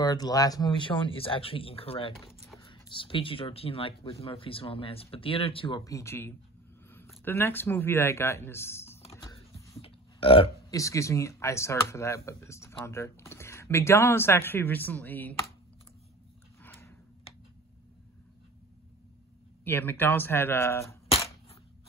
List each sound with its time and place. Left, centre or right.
0.0 s speech: centre
9.1 s typing: centre
9.8 s speech: left; by 15.3 s centre
16.6 s a sound: centre
19.6 s speech: centre